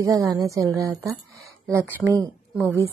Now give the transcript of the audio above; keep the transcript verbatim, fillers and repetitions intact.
का गाना चल रहा था, लक्ष्मी मूवी।